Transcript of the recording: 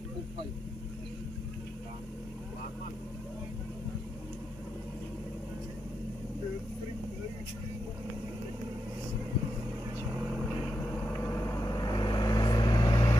(no speech)